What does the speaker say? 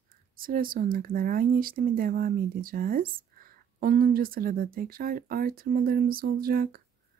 Sıra sonuna kadar aynı işlemi devam edeceğiz. 10. sırada tekrar artırmalarımız olacak.